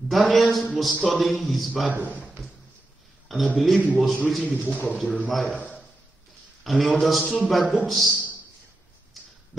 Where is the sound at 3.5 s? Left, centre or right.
Centre.